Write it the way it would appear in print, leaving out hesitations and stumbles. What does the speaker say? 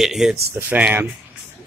It hits the fan.